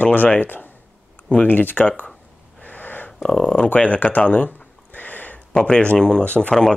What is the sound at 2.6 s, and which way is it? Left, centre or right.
Wheeze, left.